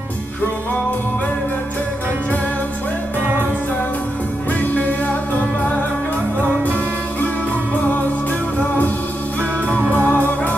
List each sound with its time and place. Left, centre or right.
4.5 s music: left
8.5 s music: left
10.0 s music: left